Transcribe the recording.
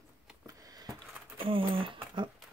And oh,